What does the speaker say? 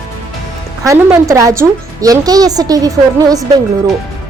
Hanumantharaju, NKS TV 4 news, Bengaluru.